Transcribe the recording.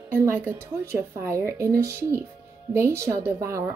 and like a torch of fire in a sheaf. They shall devour